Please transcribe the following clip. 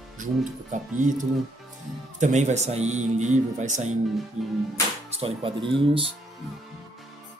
junto com o capítulo. Também vai sair em livro, vai sair em história em quadrinhos.